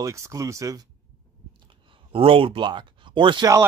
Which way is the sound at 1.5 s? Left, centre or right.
Right.